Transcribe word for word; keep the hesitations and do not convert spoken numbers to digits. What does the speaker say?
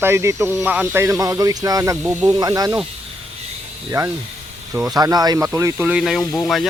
Tayo ditong maantay ng mga gawiks na nagbubunga na ano. Yan. So sana ay matuloy-tuloy na yung bunga niya.